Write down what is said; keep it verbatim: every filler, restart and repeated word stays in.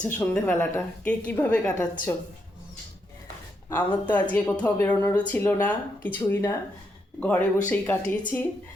সন্ধেবেলাটা কে কীভাবে কাটাচ্ছ? আমার তো আজকে কোথাও বেরোনোরও ছিল না, কিছুই না, ঘরে বসেই কাটিয়েছি।